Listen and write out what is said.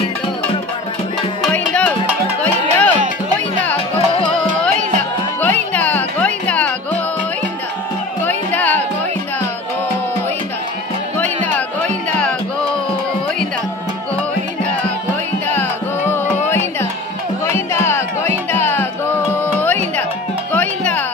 Govinda Govinda Govinda Govinda Govinda Govinda Govinda Govinda Govinda Govinda Govinda Govinda Govinda Govinda Govinda Govinda Govinda Govinda Govinda Govinda.